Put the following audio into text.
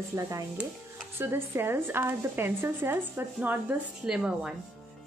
लगाएंगे। So the cells are the pencil cells but not the slimmer one.